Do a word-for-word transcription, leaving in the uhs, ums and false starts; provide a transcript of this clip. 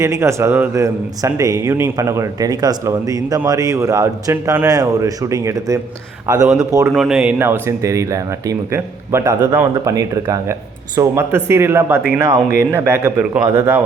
Telecast, அதாவது Sunday evening பண்ணக்கூடிய டெலிகாஸ்ட்டில் வந்து இந்த மாதிரி ஒரு அர்ஜென்ட்டான ஒரு ஷூட்டிங் எடுத்து அதை வந்து போடணும்னு என்ன அவசியம் தெரியல நான் டீமுக்கு. பட் அதை தான் வந்து பண்ணிகிட்ருக்காங்க. ஸோ மற்ற சீரியல்லாம் பார்த்தீங்கன்னா அவங்க என்ன பேக்கப் இருக்கோ அதை தான்.